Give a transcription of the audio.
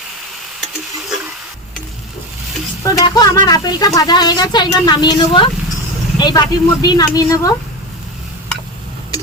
তো দেখো আমার আপেলটা ভাজা হয়ে গেছে, এবার নামিয়ে নেবো। এই বাটির মধ্যেই নামিয়ে নেব।